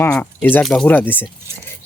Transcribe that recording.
মা এই জায়গা হুরা দিছে।